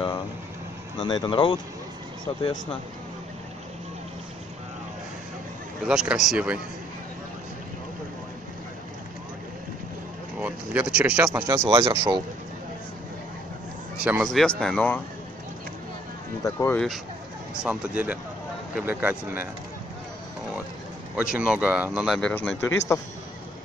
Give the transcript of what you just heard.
На Нейтан Роуд, соответственно. Пейзаж красивый. Вот. Где-то через час начнется лазер-шоу. Всем известное, но не такое уж на самом-то деле привлекательное. Вот. Очень много на набережной туристов.